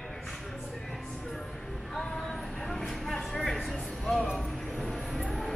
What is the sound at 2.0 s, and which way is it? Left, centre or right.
Vehicle, centre.